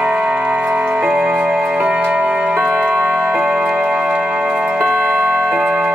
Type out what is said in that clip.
(no speech)